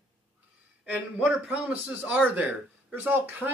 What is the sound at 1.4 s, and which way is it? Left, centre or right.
Speech, right.